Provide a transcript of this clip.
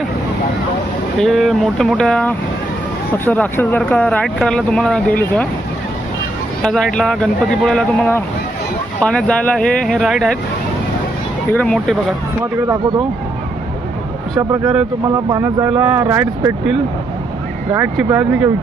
हे मोठ्या मोठ्या असं राक्षसासारखा राईड करायला तुम्हाला देईल इथं. त्या साईडला गणपतीपुळेला तुम्हाला पाण्यात जायला हे हे राईड आहेत. तिकडे मोठे बघा, तुम्हाला तिकडे दाखवतो. अशा प्रकारे तुम्हाला पाण्यात जायला राईड्स भेटतील. राईडची प्राईस मी काय.